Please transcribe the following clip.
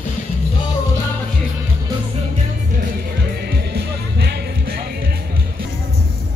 서로 다 같이 웃으면서.